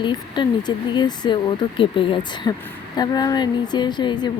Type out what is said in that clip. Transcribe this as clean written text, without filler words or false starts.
লিফটটা নিচের দিকে এসছে, ও তো কেঁপে গেছে। তারপরে আমরা নিচে এসে এই যে।